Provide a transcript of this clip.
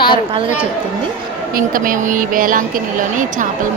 రకరకాలుగా చెప్తుంది. ఇంకా మేము ఈ వేలాంకినిలోని చేపల.